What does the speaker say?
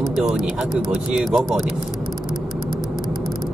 道255号です。